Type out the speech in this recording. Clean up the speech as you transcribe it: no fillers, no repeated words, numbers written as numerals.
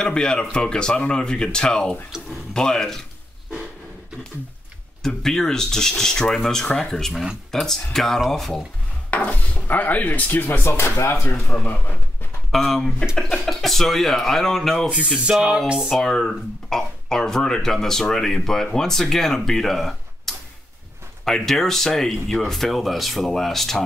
Gonna be out of focus. I don't know if you could tell, but the beer is just destroying those crackers, man. That's god awful. I need to excuse myself to the bathroom for a moment. So yeah, I don't know if you could tell our verdict on this already, but once again, Abita, I dare say you have failed us for the last time.